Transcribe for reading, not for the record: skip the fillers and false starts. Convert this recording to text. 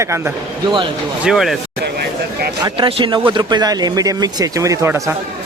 कांदा? जिवाळ्यात 1890 रुपये झाले. मीडियम मिक्स याच्यामध्ये थोडासा.